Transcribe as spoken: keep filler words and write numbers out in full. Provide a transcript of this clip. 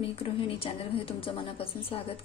मी गृहिणी चॅनलमध्ये तुमचं मनापासून स्वागत.